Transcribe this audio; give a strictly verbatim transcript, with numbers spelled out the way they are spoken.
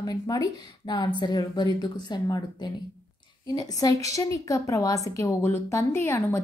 Comment ಮಾಡಿ, ನಾನು answer ಹೇಳಿ ಬರೆದು ಸೆಂಡ್ ಮಾಡುತ್ತೇನೆ. ಇನ್ನು ಶೈಕ್ಷಣಿಕ ಪ್ರವಾಸಕ್ಕೆ ಹೋಗಲು ತಂದೆಯ ಅನುಮತಿ.